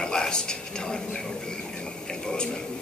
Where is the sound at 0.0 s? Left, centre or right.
Centre.